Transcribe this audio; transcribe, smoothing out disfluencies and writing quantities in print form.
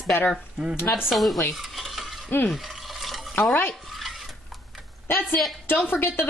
Better. Absolutely. All right. That's it. Don't forget the